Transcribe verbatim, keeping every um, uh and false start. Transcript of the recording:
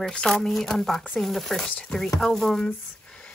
Saw me unboxing the first three albums.